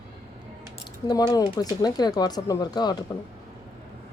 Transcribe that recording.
இந்த மாடல் உங்களுக்கு பிடிச்சிருக்குன்னா கீழே இருக்க வாட்ஸ்அப் நம்பருக்கு ஆர்டர் பண்ணுங்கள்.